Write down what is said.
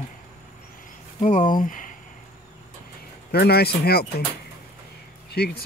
Alone. They're nice and healthy. As you can